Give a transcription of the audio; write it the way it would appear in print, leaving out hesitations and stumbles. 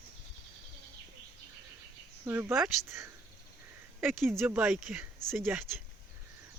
Ви бачите, які дзьобайки сидять.